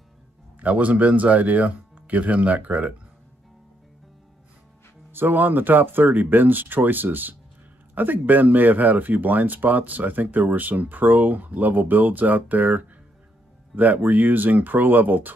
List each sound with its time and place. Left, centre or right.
0.6 s speech: right
5.1 s speech: right